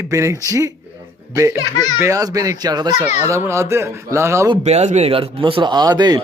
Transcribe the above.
Benekçi? Beyaz Benekçi arkadaşlar. Adamın adı, lakabı Beyaz Benek artık. Bundan sonra A değil.